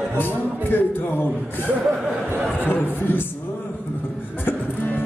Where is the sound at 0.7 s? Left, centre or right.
Left.